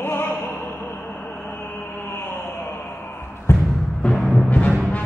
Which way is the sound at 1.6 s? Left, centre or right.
Left.